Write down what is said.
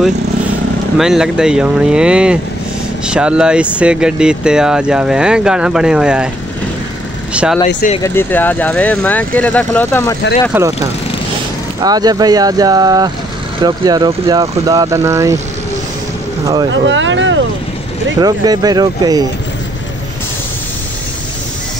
मैनू लगदा ही आनी है। शाला इसे गड्डी ते आ जावे, हैं गाना बने होया है। शाला इसे गड्डी ते आ जावे। मैं केले दा खलोता, मैं ठरिया खलोता। आ जा भाई आ जा, रुक जा रुक जा, खुदा दा ना ही। ओए होए रुक गई भाई रुक गई।